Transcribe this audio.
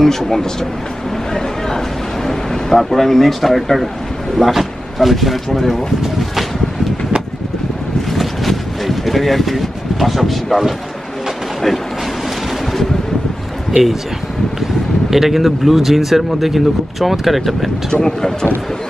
1950 টাকা। তারপরে আমি নেক্সট আরেকটা লাস্ট কালেকশনে চলে যাব। এই এটারই আর কি পাশাপাশি কালার। এই যে এটা কিন্তু ব্লু জিন্সের মধ্যে কিন্তু খুব চমৎকার একটা প্যান্ট। চমৎকার চমৎকার।